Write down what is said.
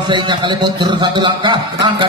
Sehingga kali mundur satu langkah, angkat.